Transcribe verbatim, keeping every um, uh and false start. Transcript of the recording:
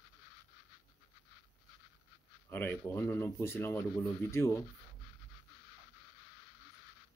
Haray ko honno noon puusilan waɗugol o vidéo.